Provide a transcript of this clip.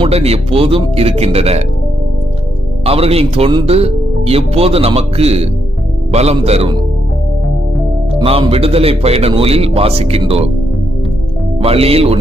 நம்முடன் எப்போதும் இருக்கின்றன. அவர்களின் தொண்டு எப்போது நமக்கு பலம் தரும். நாம் விடுதலை பயண நூலில் வாசிக்கின்றோம். வழியில்.